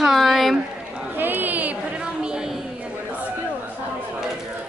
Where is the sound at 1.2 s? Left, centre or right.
Right.